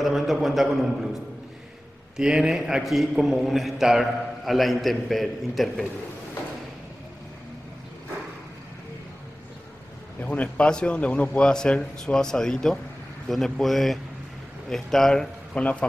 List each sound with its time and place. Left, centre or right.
0.0 s a man's voice: centre
2.1 s a man's voice: centre
10.2 s a man's voice: centre
15.5 s speech: centre